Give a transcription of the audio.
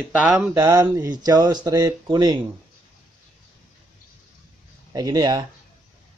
Hitam dan hijau strip kuning. Kayak gini ya.